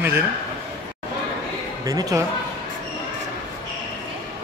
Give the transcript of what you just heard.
Edelim. Benito.